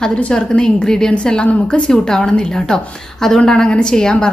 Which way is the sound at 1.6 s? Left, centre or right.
Left.